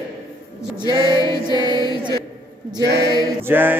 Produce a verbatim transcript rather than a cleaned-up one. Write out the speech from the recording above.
जय जय जय जय. जय.